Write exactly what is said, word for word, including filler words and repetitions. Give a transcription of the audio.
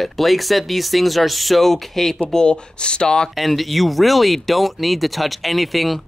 Blake said these things are so capable stock, and you really don't need to touch anything.